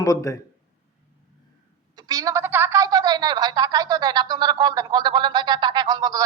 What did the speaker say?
নম্বর দেয়। পিন নাম্বারে টাকাই তো দেয় নাই ভাই, টাকাই তো দেয় না। আপনি ওনারা কল দেন, কল দিয়ে বলেন ভাই টাকা এখন বন্ধ।